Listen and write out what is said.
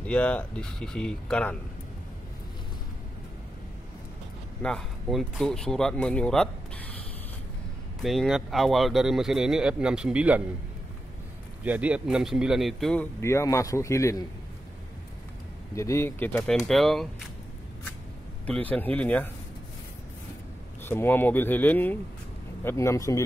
Dia di sisi kanan. Nah, untuk surat menyurat, mengingat awal dari mesin ini F69. Jadi F69 itu dia masuk Hilin. Jadi kita tempel tulisan Hilin ya. Semua mobil Hilin F69.